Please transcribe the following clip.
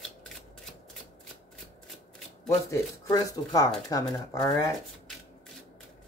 What's this? Crystal card coming up, all right?